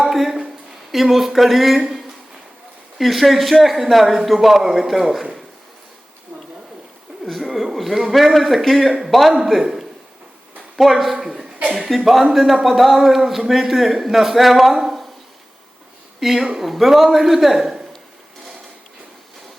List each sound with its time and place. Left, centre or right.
0.0 s a sound: centre
3.0 s a man's voice: centre
7.3 s a man's voice: centre
11.6 s speech: right
12.3 s a man's voice: centre
16.2 s a man's voice: centre